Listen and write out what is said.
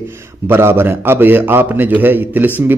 बराबर हैं। अब ये आपने जो है ये तिलिस्म भी।